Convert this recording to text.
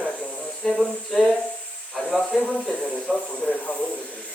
할 경우는 세 번째, 마지막 세 번째 절에서 도드를 하고 이렇게 되죠.